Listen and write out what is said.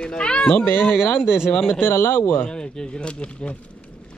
No, hombre, ese grande se va a meter al agua. Qué grande.